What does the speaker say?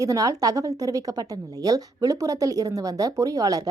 இதனால் தகவல் தெரிவிக்கப்பட்ட நிலையில் விழுப்புரத்தில் இருந்து வந்த பொறியாளர்கள்.